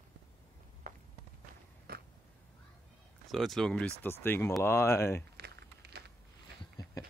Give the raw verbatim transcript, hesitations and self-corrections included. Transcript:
So, jetzt schauen wir uns das Ding mal an. Ey.